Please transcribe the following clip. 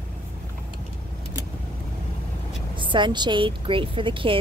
Sunshade, great for the kids.